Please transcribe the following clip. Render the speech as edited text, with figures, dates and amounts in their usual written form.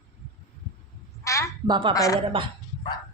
ബാ പാപ്പായ തരാം, ബാ.